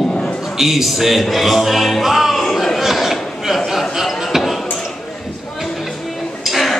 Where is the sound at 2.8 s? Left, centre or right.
Centre.